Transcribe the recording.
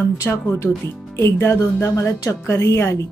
दमछाक होत होती. एकदा दोनदा मला चक्करही आली.